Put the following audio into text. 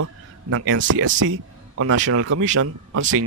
ng NCSC o National Commission on Senior.